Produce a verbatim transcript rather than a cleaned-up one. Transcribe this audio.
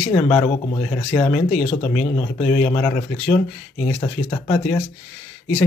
Sin embargo, como desgraciadamente, y eso también nos debe llamar a reflexión en estas fiestas patrias, dicen